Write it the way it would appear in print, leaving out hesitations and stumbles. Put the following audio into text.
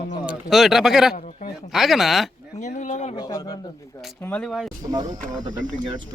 ఓ ఇట్రా పక్కరా ఆగనా. ఇంకెందుకు లోకల్ పెట్టారు మళ్ళీ వాయిస్. తర్వాత డంపింగ్ యార్డ్స్.